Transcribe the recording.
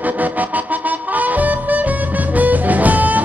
(no speech)